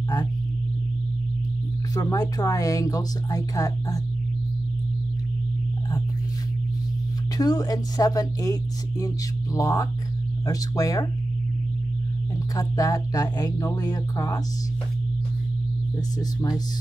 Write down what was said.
For my triangles, I cut a 2 7/8 inch block or square and cut that diagonally across. This is my